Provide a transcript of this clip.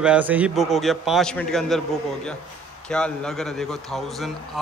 वैसे ही बुक हो गया, 5 मिनट के अंदर बुक हो गया। क्या लग रहा है देखो, 1000।